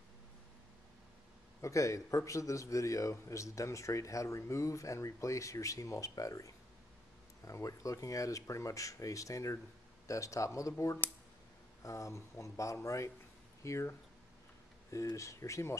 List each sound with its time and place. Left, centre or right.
1.6 s a man's voice: left
11.8 s a man's voice: left